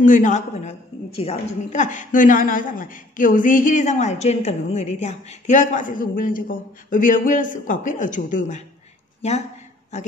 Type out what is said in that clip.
Người nói cũng phải nói chỉ rõ cho mình, tức là người nói nói rằng là kiểu gì khi đi ra ngoài trên cần có người đi theo, thì các bạn sẽ dùng will cho cô, bởi vì là will là sự quả quyết ở chủ từ mà nhá. Ok.